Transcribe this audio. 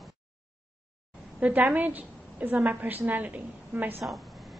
The damage is on my personality, myself.